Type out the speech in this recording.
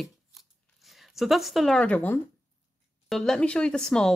So that's the larger one. So let me show you the small.